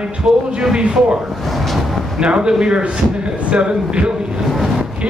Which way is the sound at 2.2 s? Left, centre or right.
Right.